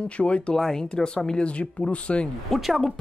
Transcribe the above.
28 lá entre as famílias de puro sangue. O Thiago